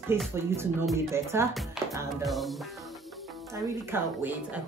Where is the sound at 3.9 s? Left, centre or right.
Centre.